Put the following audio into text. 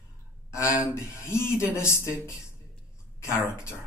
and hedonistic character.